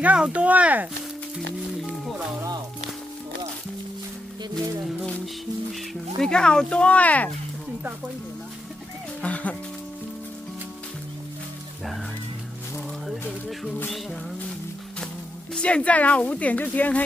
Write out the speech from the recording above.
你看好多哎！你看好多哎！进大观园啊！现在啊，5点就天黑。